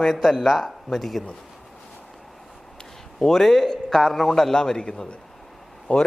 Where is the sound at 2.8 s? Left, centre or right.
Centre.